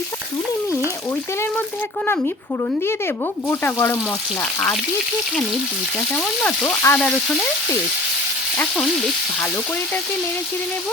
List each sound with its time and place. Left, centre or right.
3.5 s frying: left
6.7 s frying: left